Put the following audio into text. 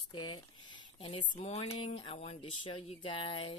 That. And this morning I wanted to show you guys.